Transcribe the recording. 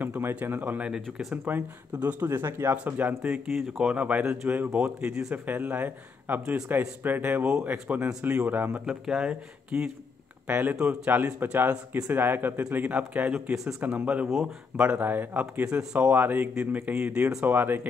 Welcome to my channel online education point. तो दोस्तों, जैसा कि आप सब जानते हैं कि जो कोरोना वायरस जो है वो बहुत तेज़ी से फैल रहा है। अब जो इसका स्प्रेड है वो एक्सपोनेंशियली हो रहा है। मतलब क्या है कि पहले तो 40-50 केसेज आया करते थे, लेकिन अब क्या है जो केसेस का नंबर है वो बढ़ रहा है। अब केसेस 100 आ रहे हैं एक दिन में, कहीं 150 आ रहे हैं,